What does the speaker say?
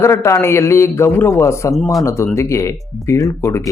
ನಗರ ಠಾಣೆಯಲ್ಲಿ ಗೌರವ ಸನ್ಮಾನದೊಂದಿಗೆ ಬೀಳ್ಕೊಡುಗೆ.